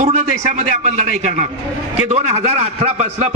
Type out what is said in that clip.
पूर्ण देशामध्ये आपण लढाई करणार की 2018 पासून.